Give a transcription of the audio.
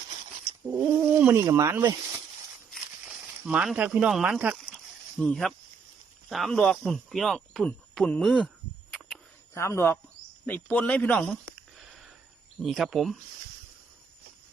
โอ้ มื้อนี้ก็หมานเว้ย หมานคักพี่น้อง หมานคัก นี่ครับ สามดอกพุ่นพี่น้อง พุ่น พุ่นมือ สามดอก ได้ป่นเลยพี่น้อง นี่ครับผม